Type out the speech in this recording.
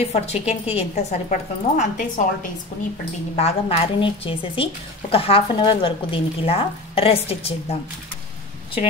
For చికెన్కి ఎంత సరిపడుతుందో అంతే సాల్ట్ వేసుకుని ఇప్పుడు దీన్ని బాగా మ్యారినేట్ చేసేసి ఒక half an hour వరకు దీనికి ఇలా రెస్ట్ ఇచ్చేద్దాం. చూడండి.